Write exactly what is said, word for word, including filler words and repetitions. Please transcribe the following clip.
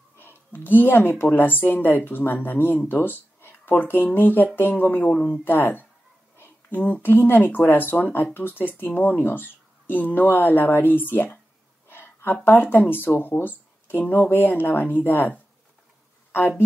Guíame por la senda de tus mandamientos, porque en ella tengo mi voluntad. Inclina mi corazón a tus testimonios, y no a la avaricia. Aparta mis ojos, que no vean la vanidad.